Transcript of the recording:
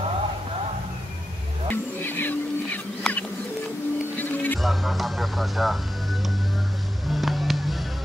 Silakan ambil saja.